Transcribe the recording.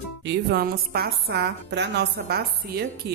E vamos passar para nossa bacia aqui.